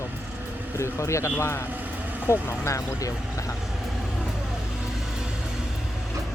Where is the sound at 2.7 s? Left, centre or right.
Left.